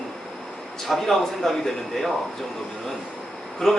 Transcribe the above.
자비라고 생각이 되는데요. 그 정도면은. 그러면.